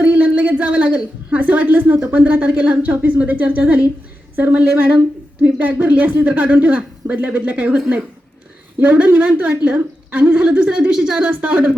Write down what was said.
येईल आणि लगेच जावं लागेल असं वाटलंच नव्हतं. 15 तारखेला आमच्या ऑफिसमध्ये चर्चा झाली. सर म्हणले, मॅडम, तुम्ही बॅग भरली असली तर काढून ठेवा, बदल्या बिदल्या काही होत नाहीत. एवढं निवांत वाटलं. आणि झालं, दुसऱ्या दिवशी 4 वाजता ऑर्डर.